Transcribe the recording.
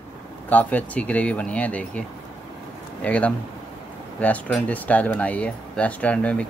काफ़ी अच्छी ग्रेवी बनी है, देखिए एकदम रेस्टोरेंट स्टाइल बनाई है। रेस्टोरेंट में भी।